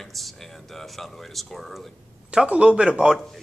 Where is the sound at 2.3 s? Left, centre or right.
Right.